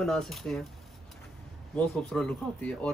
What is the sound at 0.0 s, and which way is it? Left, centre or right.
Speech, centre.